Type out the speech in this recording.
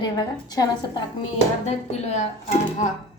हे बघा, छान असं ताक मी अर्धा किलो हा.